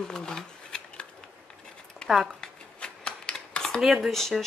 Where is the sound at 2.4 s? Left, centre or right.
Centre.